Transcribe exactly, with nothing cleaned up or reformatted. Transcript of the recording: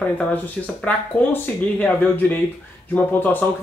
Para entrar na justiça para conseguir reaver o direito de uma pontuação que